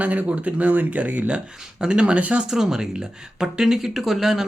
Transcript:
അങ്ങനെ കൊടുത്തിരുന്നതെന്ന് എനിക്കറിയില്ല. അതിന്റെ മനഃശാസ്ത്രവും അറിയില്ല. പട്ടിണിക്കിട്ട് കൊല്ലാൻ.